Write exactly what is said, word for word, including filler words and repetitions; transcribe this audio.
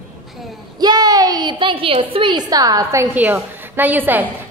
Pear. Yay! Thank you. Three stars. Thank you. Now you say,